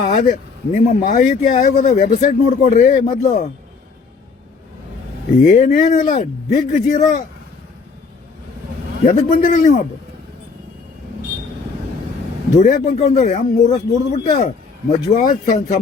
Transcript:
ಅದೇ ನಿಮ್ಮ ಮಾಹಿತಿ ಆಯೋಗದ ವೆಬ್ಸೈಟ್ ನೋಡ್ಕೊಡ್ರಿ ಮೊದಲು. ಏನೇನು ಇಲ್ಲ, ಬಿಗ್ ಜೀರೋ. ಎದಕ್ಕೆ ಬಂದಿರಲ್ಲ ನೀವು? ದುಡಿಯಕ್ಕೆ ಬಂದ್ಕೊಂಡ್ರೆ 3 ವರ್ಷ ದುಡಿದ್ಬಿಟ್ಟು ಮಜ್ವಾ.